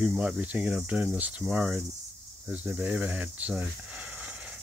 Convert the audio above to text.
Who might be thinking of doing this tomorrow and has never ever had. So.